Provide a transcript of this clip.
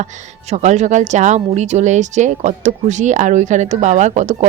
সকাল সকাল চা মুড়ি চলে এসছে, কত খুশি। আর ওইখানে তো বাবা কত।